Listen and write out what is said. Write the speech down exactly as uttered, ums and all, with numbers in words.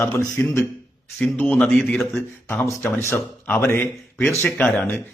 അതുപോലെ സിന്ധ്, സിന്ധു നദീതീരത്ത് താമസിച്ച മനുഷ്യർ, അവരെ പേർഷ്യക്കാരാണ്.